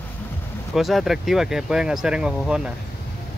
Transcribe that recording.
Cosas atractivas que se pueden hacer en Ojojona.